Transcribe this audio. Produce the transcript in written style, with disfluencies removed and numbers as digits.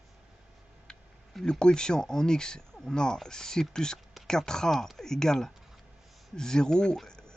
Le coefficient en x, on a c plus 4a égale 0.